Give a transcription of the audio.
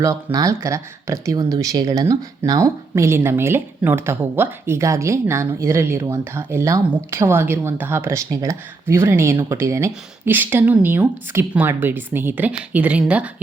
Block 4ರ ಪ್ರತಿಯೊಂದು ವಿಷಯಗಳನ್ನು ನಾವು ಮೇಲಿಂದ ಮೇಲೆ ನೋಡ್ತಾ ಹೋಗುವ. ಈಗಾಗಲೇ ನಾನು ಇದರಲ್ಲಿರುವಂತಹ ಎಲ್ಲ ಮುಖ್ಯವಾಗಿರುವಂತಹ ಪ್ರಶ್ನೆಗಳ ವಿವರಣೆಯನ್ನು ಕೊಟ್ಟಿದ್ದೇನೆ. ಇಷ್ಟನ್ನು ನೀವು ಸ್ಕಿಪ್ ಮಾಡಬೇಡಿ ಸ್ನೇಹಿತರೆ. ಇದರಿಂದ.